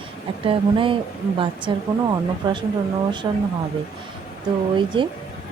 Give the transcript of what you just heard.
একটা মনে হয় বাচ্চার কোনো অন্নপ্রাশন টন্নপ্রাশন হবে। তো ওই যে।